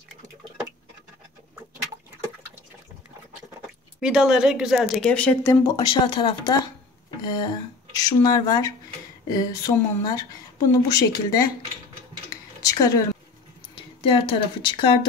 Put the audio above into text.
Vidaları güzelce gevşettim. Bu aşağı tarafta şunlar var. Somonlar. Bunu bu şekilde çıkarıyorum. Diğer tarafı çıkardım.